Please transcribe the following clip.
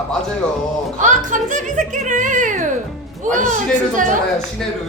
맞아요. 아, 감자비 새끼를. 뭐야, 아니 시내를 진짜요? 줬잖아요. 시내를.